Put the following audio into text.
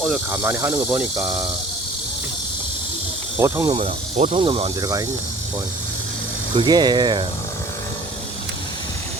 오늘 가만히 하는 거 보니까 보통 놈은 안 들어가 있네. 그게.